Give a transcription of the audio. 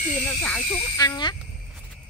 Chim nó sợ xuống ăn á.